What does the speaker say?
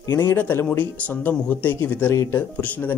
ഇണയുടെ തലമുടി സ്വന്തം മുഖത്തേക്ക് വിതറിയിട്ട് പുരുഷന്.